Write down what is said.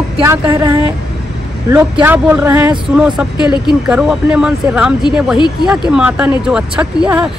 क्या कह रहे हैं लोग, क्या बोल रहे हैं, सुनो सबके, लेकिन करो अपने मन से। राम जी ने वही किया कि माता ने जो अच्छा किया है।